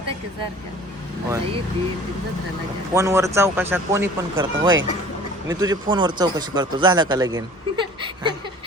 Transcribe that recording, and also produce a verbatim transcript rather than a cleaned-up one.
सारख्या होय. येते येते जत्रेला गेल्या. फोनवर चौकशा कोणी पण करतं होय. मी तुझी फोनवर चौकशी करतो, झालं का लगीन? हा?